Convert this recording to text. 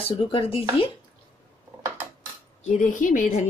शुरू कर दीजिए। ये देखिए मेरी धनिया।